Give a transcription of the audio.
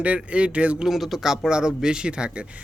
এই ড্রেসগুলোর মধ্যে তো কাপড় আরও বেশি থাকে।